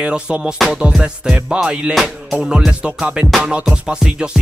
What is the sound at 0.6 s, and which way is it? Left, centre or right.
Music, centre.